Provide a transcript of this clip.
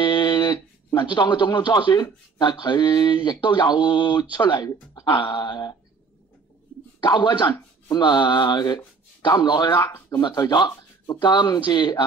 民主黨嘅總統初選，啊佢亦都有出嚟啊搞過一陣，咁啊搞唔落去啦，咁啊退咗。今次啊。